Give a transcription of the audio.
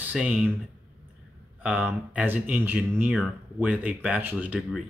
Same as an engineer with a bachelor's degree.